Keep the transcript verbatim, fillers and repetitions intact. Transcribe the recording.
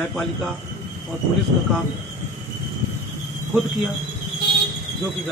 न्यायपालिका और पुलिस का काम खुद किया, जो कि।